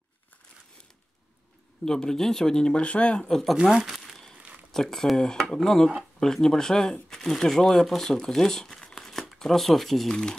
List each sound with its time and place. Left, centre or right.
1.9 s speech: centre
3.3 s speech: centre
3.7 s speech: centre
4.7 s speech: centre